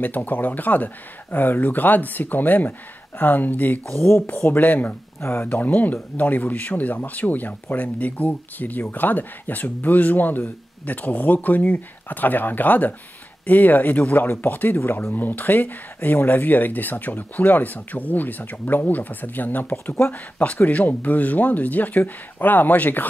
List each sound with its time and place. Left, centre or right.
0.0 s speech: left
3.8 s speech: centre
4.5 s speech: left
5.2 s speech: left
5.5 s speech: left